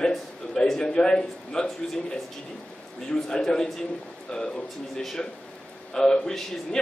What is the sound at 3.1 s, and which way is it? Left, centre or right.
Speech, centre.